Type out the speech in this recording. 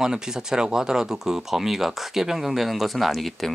하는 피사체라고 하더라도 그 범위가 크게 변경되는 것은 아니기 때문에.